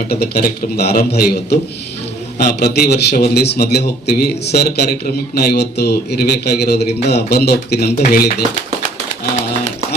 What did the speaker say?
ಮಟ್ಟದ ಕಾರ್ಯಕ್ರಮದ ಆರಂಭ ಇವತ್ತು. ಪ್ರತಿ ವರ್ಷ ಒಂದ್ ದಿವ್ಸ ಮೊದಲೇ ಹೋಗ್ತೀವಿ. ಸರ್ ಕಾರ್ಯಕ್ರಮಕ್ಕೆ ನಾ ಇವತ್ತು ಇರಬೇಕಾಗಿರೋದ್ರಿಂದ ಬಂದು ಹೋಗ್ತೀನಿ ಅಂತ ಹೇಳಿದ್ದೆ.